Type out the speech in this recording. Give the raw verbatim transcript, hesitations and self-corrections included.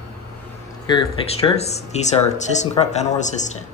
Here are your fixtures. These are ThyssenKrupp vandal resistant.